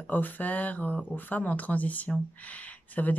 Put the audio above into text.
Offert aux femmes en transition. Ça veut